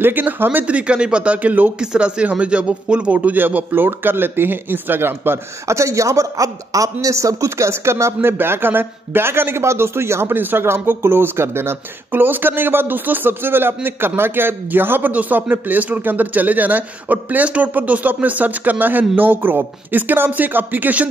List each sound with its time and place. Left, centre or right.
0.0 s a man's voice: right
0.7 s speech: right
1.8 s a man's voice: centre; by 5.4 s right
5.7 s a man's voice: right
10.3 s a man's voice: right
12.1 s a man's voice: right